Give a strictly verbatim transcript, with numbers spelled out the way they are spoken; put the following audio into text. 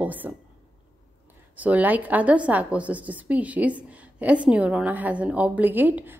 Possum. So like other Sarcocystis species, S. neurona has an obligate